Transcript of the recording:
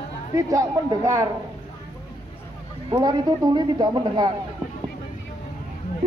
Tidak mendengar. Ular itu tuli, tidak mendengar.